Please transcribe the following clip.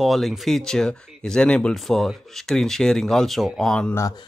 Calling feature is enabled for screen sharing also on